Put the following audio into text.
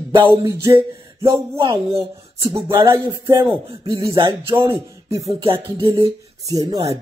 Gba omijé lọ́wọ́ àwọn tí gbogbo aráyé fẹ́ràn bíi Lizzy Anjorin, bíi Fúnkẹ́ Akíndélé, tiẹ̀ náà.